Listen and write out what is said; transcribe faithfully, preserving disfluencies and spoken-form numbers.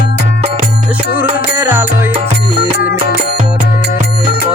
সূর্যের আলোয় ঝিলমিল করে।